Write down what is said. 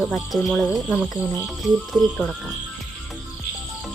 വറ്റൽമുളക് നമുക്കിങ്ങനെ കീറി കീറി ഇട്ട് കൊടുക്കാം.